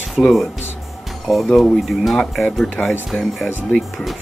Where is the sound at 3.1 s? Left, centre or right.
Centre.